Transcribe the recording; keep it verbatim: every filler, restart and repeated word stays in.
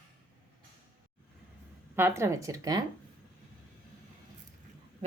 பாத்திரம் வச்சுருக்கேன்.